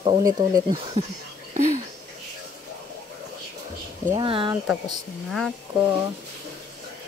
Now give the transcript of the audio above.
Paulit-ulit na. Yan, tapos na ako.